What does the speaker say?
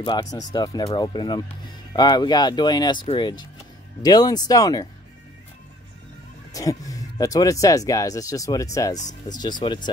Box and stuff, never opening them. All right, we got D'Wayne Eskridge, Dylan Stoner. That's what it says, guys. That's just what it says. That's just what it says.